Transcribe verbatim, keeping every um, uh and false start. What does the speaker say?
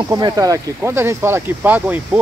Um comentário aqui. Quando a gente fala que paga o imposto,